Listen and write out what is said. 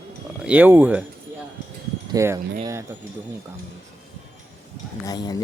એવું છે. ઠેક, મેં તો કીધું શું કામ છે અહીંયા.